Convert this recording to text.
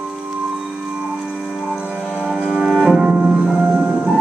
(no speech)